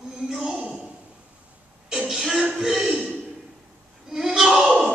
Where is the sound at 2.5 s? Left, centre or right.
Centre.